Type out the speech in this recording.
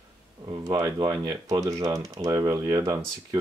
Widevine je podržan, level 1, secure.